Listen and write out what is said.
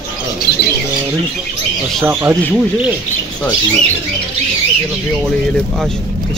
الشاق هذه جوج. جوج. ديال ال violet اللي بقاش.